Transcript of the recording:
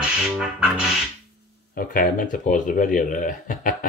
Okay, I meant to pause the video there.